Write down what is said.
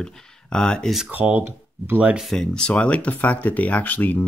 is called Bloodfin. So I like the fact that they actually